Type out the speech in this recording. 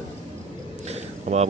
अब आप।